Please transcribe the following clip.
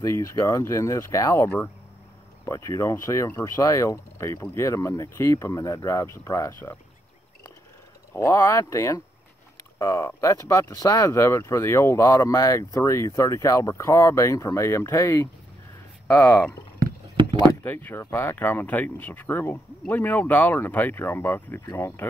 These guns in this caliber, but you don't see them for sale. People get them and they keep them, and that drives the price up. Well, all right then. That's about the size of it for the old Automag 3 30 caliber carbine from AMT. Like, take, share, fire, commentate, and subscribe. Leave me an old dollar in the Patreon bucket if you want to.